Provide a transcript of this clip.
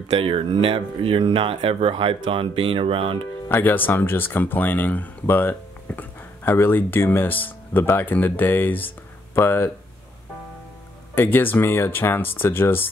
That you're not ever hyped on being around. I guess I'm just complaining, but I really do miss the back in the days. But it gives me a chance to just